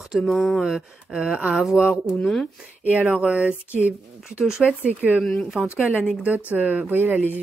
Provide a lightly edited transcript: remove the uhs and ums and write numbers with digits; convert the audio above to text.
À avoir ou non. Et alors, ce qui est plutôt chouette, c'est que, enfin en tout cas l'anecdote, vous voyez là les